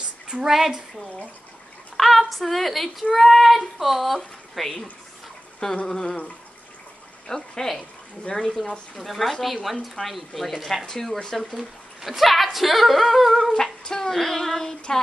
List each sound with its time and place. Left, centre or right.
0.5 s a woman's voice: centre
2.0 s a woman's voice: centre
4.6 s female singing: centre
5.9 s female singing: centre
7.2 s female singing: centre
8.3 s speech: left
8.9 s speech: centre
10.9 s female singing: centre
11.3 s speech: centre
13.4 s female singing: centre